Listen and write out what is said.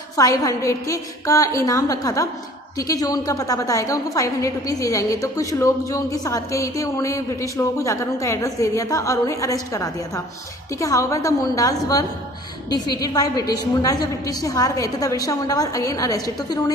500 के का इनाम रखा था, ठीक है, जो उनका पता बताएगा उनको 500 रुपीज़ दिए जाएंगे। तो कुछ लोग जो उनके साथ के ही थे उन्होंने ब्रिटिश लोगों को जाकर उनका एड्रेस दे दिया था और उन्हें अरेस्ट करा दिया था, ठीक है। However the Mundas were defeated by British. Mundas जब ब्रिटिश से हार गए थे, the Birsa Munda was again arrested. तो फिर उन्हें